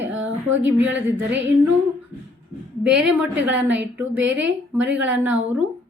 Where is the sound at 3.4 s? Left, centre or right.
Centre.